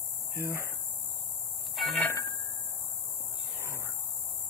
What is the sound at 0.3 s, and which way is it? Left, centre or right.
Speech, right.